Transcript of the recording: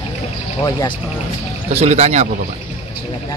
Oh iya, seperti itu. Kesulitannya apa, Bapak? Kesulitannya.